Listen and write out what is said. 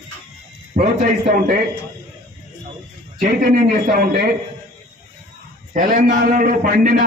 ప్రోత్సహిస్తూ ఉంటే, చైతన్యం చేస్తూ ఉంటే, తెలంగాణలో పండిన.